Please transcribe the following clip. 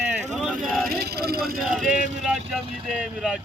ఇదేమి రాజ్యం, ఇదేమి రాజ్యం.